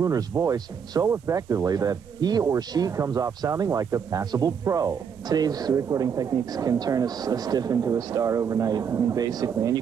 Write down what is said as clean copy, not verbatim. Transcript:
Crooner's voice so effectively that he or she comes off sounding like a passable pro. Today's recording techniques can turn a stiff into a star overnight, I mean, basically. And you